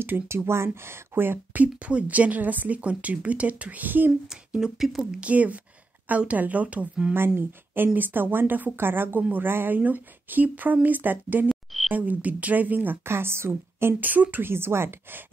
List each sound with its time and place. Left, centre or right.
0.5 s a woman's voice: right
1.5 s a woman's voice: right
4.5 s speech: centre
5.2 s a woman's voice: right
7.3 s a woman's voice: right
9.8 s speech: right
11.4 s frog: centre
11.9 s speech: right
13.0 s a woman's voice: right
14.0 s speech: right
14.4 s a woman's voice: right